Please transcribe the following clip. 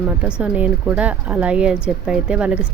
అనమాట. సో నేను కూడా అలాగే అని చెప్పి అయితే వాళ్ళకి.